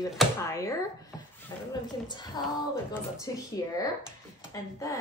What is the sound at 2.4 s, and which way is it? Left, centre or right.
A woman's voice, centre.